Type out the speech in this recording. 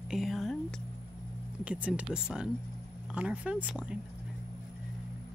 And gets into the sun on our fence line.